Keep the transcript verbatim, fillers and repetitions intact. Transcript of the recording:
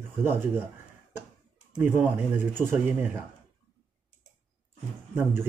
回到这个蜜蜂网链的这个注册页面上，那么你就可以。